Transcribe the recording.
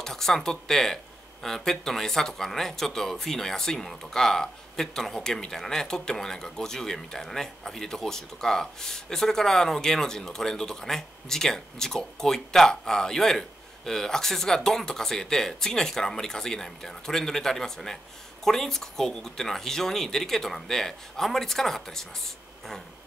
たくさん取って、ペットの餌とかのね、ちょっとフィーの安いものとか、ペットの保険みたいなね、取ってもなんか50円みたいなね、アフィリエイト報酬とか、それから芸能人のトレンドとかね、事件、事故、こういったいわゆるアクセスがドンと稼げて、次の日からあんまり稼げないみたいなトレンドネタありますよね。これにつく広告っていうのは非常にデリケートなんで、あんまりつかなかったりします。